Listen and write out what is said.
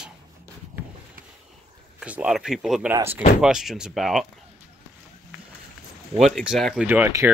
Because a lot of people have been asking questions about what exactly do I carry.